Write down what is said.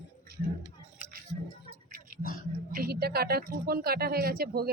টিকিটটা কাটা, কুপন কাটা হয়ে গেছে ভোগের।